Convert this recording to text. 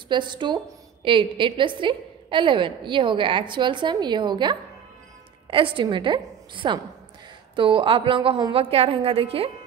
Plus 2 8, 8 plus 3 11। ये हो गया एक्चुअल सम, ये हो गया एस्टिमेटेड सम। तो आप लोगों का होमवर्क क्या रहेगा देखिए।